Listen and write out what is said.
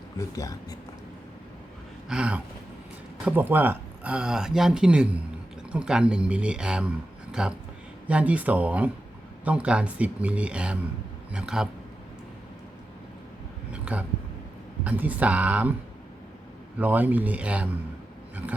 เลือกย่านเนี่ย อ้าว เขาบอกว่า ย่านที่ 1 ต้องการ 1 มิลลิแอมป์นะครับ ย่านที่ 2 ต้องการ 10 มิลลิแอมป์นะครับ อันที่ 3 100 มิลลิแอมป์นะค